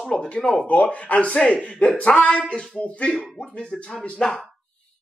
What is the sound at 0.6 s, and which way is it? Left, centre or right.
Speech, left.